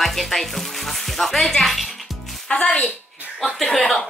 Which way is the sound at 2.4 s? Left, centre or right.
Left.